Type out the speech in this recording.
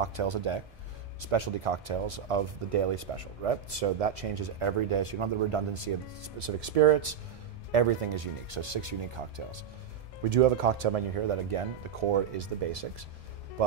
Cocktails a day, specialty cocktails of the daily special, right? So that changes every day. So you don't have the redundancy of specific spirits. Everything is unique. So 6 unique cocktails. We do have a cocktail menu here that, again, the core is the basics.